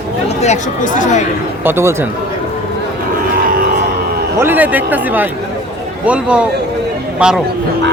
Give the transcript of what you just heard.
তো 125 হয়ে গেল। কত বলছেন? বলি নাই, দেখতেছি ভাই, বলবো 12।